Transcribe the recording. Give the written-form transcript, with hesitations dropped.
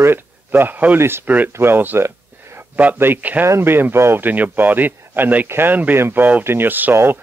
The Holy Spirit dwells there. But they can be involved in your body, and they can be involved in your soul.